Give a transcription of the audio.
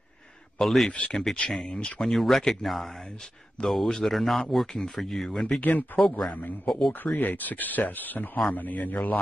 Beliefs can be changed when you recognize those that are not working for you and begin programming what will create success and harmony in your life.